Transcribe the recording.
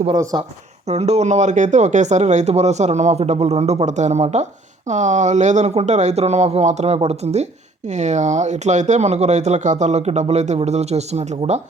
భరోసా రెండు ఉన్న వారికి అయితే ఒకేసారి రైతు భరోసా, రుణమాఫీ డబ్బులు రెండు పడతాయన్నమాట. లేదనుకుంటే రైతు రుణమాఫీ మాత్రమే పడుతుంది. ఇట్లా అయితే మనకు రైతుల ఖాతాల్లోకి డబ్బులు అయితే విడుదల చేస్తున్నట్లు కూడా.